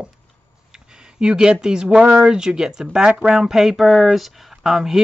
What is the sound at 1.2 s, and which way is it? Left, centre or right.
Speech, right.